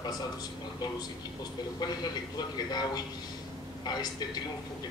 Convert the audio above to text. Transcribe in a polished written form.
Pasado, sino a todos los equipos, pero ¿cuál es la lectura que le da hoy a este triunfo que